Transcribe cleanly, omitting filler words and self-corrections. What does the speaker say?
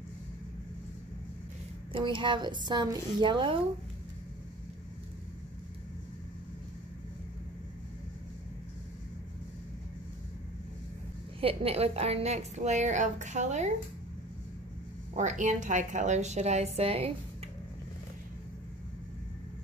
Then we have some yellow. Hitting it with our next layer of color, or anti-color, should I say.